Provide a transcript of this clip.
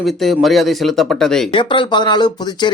அணிவித்து மரியாதை செலுத்தப்பட்டது. ஏப்ரல் 14 புதுச்சேரி.